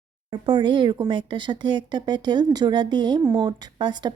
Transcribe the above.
তারপরে এরকম একটার সাথে একটা প্যাটেল জোড়া দিয়ে মোট 5টা।